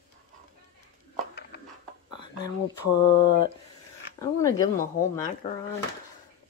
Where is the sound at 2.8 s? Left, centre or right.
Left.